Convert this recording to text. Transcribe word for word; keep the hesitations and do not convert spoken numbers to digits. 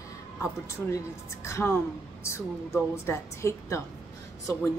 Opportunities come to those that take them. So when